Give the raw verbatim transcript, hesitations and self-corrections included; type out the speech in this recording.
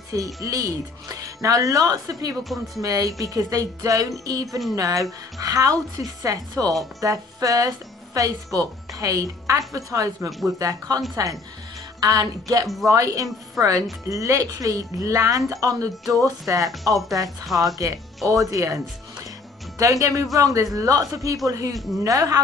Leads. Now, lots of people come to me because they don't even know how to set up their first Facebook paid advertisement with their content and get right in front, literally land on the doorstep of their target audience. Don't get me wrong, there's lots of people who know how